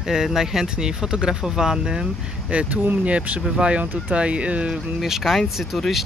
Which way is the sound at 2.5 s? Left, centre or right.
Right.